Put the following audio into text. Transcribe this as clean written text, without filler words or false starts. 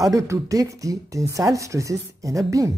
Order to take the tensile stresses in a beam.